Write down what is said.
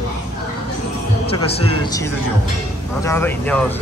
这个是79，然后加上饮料。